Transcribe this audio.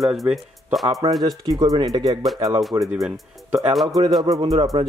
আসবে। তো আপনারা জাস্ট কি করবেন, এটাকে একবার অ্যালাউ করে দিবেন। তো অ্যালাউ করে দেওয়ার পর বন্ধুরা আপনারা